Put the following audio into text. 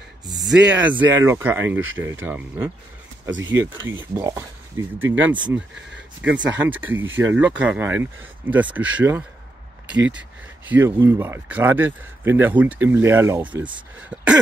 Sehr, sehr locker eingestellt haben. Ne? Also hier kriege ich, boah, die ganze Hand kriege ich hier locker rein und das Geschirr geht hier rüber, gerade wenn der Hund im Leerlauf ist.